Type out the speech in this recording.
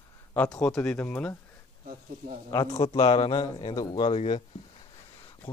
Отход i dedim buni. Отход lari. Отход larini endi haligi.